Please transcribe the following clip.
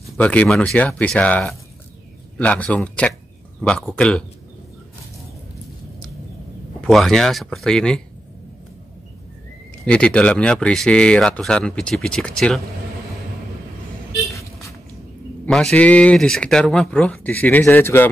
Bagi manusia bisa langsung cek Mbah Google. Buahnya seperti ini. Ini di dalamnya berisi ratusan biji-biji kecil. Masih di sekitar rumah, bro. Di sini saya juga